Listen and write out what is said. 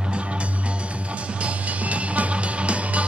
(no speech)